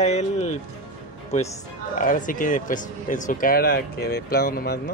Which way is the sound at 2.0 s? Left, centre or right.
Centre.